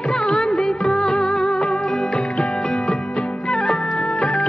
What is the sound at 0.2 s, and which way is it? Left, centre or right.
Music, centre.